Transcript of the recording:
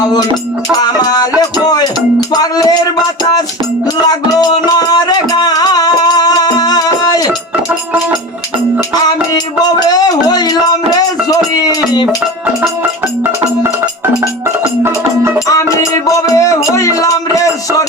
বাউল কামালে কয়, পাগলের বাতাস লাগলো না রে গায়। আমি ববে হইলাম রে শরীফ, আমি ববে হইলাম রে শরীফ।